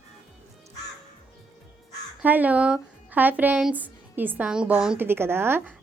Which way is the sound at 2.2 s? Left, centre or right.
Right.